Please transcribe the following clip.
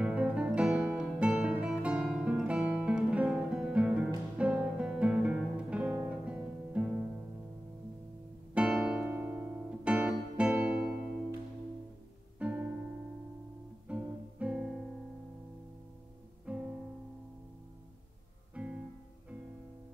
(no speech)